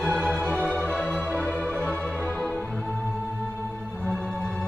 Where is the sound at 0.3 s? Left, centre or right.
Left.